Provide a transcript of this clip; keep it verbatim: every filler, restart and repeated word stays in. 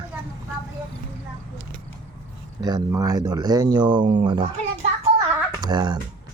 Ayan mga idol. Ayan yung ano. Ayan.